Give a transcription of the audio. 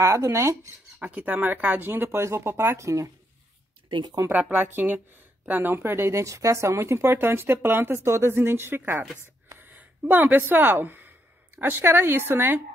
Né? Aqui tá marcadinho, depois vou pôr plaquinha. Tem que comprar plaquinha pra não perder a identificação. Muito importante ter plantas todas identificadas. Bom, pessoal, acho que era isso, né?